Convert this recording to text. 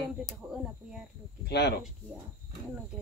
Siempre kajo'on apoyar lo que Claro.